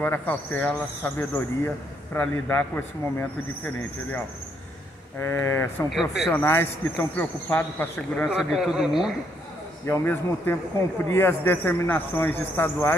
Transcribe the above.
Agora cautela, sabedoria para lidar com esse momento diferente, Eliel. São profissionais que estão preocupados com a segurança de todo mundo e ao mesmo tempo cumprir as determinações estaduais.